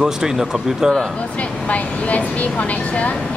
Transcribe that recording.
Go straight in the computer lah. Go straight by USB connection.